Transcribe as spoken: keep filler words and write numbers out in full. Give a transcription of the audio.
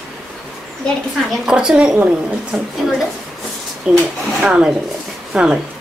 ഇടയ്ക്ക് സാരി. കുറച്ചൊന്ന് ഇങ്ങോട്ട് നീങ്ങ്. ഇങ്ങോട്ട്. ഇങ്ങനെ. ആ, മതി മതി, ആ മതി.